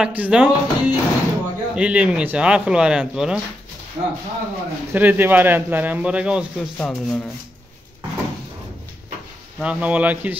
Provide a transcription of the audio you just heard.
8dan 50 minggacha bor aka. 50 minggacha har xil variant bor, ha? Ha, har xil variant. 3D variantlari ham bor ekan, hozir ko'rsatamiz mana. Narx-navolar.